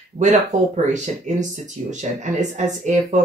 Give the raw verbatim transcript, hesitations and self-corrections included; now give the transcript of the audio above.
with a corporation institution. And it's as if